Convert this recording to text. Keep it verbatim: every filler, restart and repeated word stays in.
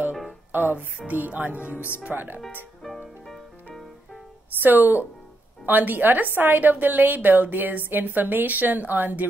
Of the unused product. So on the other side of the label, there's information on the